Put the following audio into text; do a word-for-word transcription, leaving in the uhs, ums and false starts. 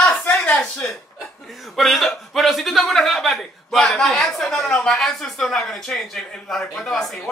Not say that shit. Pero, yo te- pero si tú tengo una relación, espérate, My, my answer, no, no, no, my answer's still not gonna change. El- el- La respuesta va a ser igual.